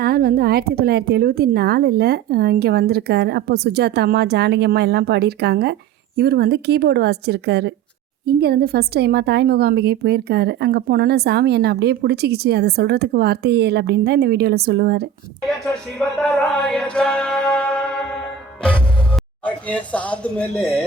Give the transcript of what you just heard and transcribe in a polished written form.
Sir வந்து 1974 இங்கே வந்திருக்காரு. அப்போது சுஜாதா அம்மா, ஜானகி அம்மா எல்லாம் பாடியிருக்காங்க. இவர் வந்து கீபோர்டு வாசிச்சிருக்காரு. இங்கேருந்து ஃபஸ்ட் டைமாக தாய் மூகாம்பிகை போயிருக்காரு. அங்கே போனோன்னே சாமி என்னை அப்படியே பிடிச்சிக்கிச்சு, அதை சொல்கிறதுக்கு வார்த்தையே இல்லை அப்படின்னு தான் இந்த வீடியோவில் சொல்லுவார். च शिवतराय च। ಇಯರ್ಸ್ ಆದ್ಮೇಲೆ.